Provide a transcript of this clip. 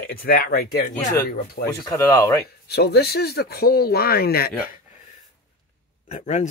It's that right there. It needs to be replaced. We should cut it out, right? So this is the coal line that runs.